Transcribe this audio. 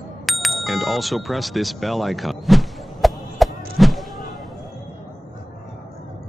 And also press this bell icon.